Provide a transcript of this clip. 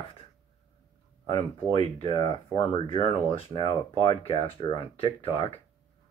Unemployed former journalist, now a podcaster on TikTok.